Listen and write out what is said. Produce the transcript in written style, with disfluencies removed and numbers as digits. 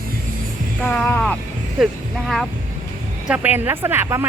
ก็ตึกนะคะ จะเป็นลักษณะประมาณ